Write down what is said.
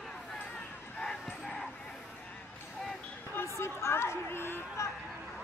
Received archery.